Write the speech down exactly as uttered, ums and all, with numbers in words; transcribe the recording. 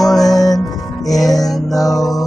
In those.